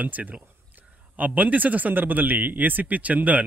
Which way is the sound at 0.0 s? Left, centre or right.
Right.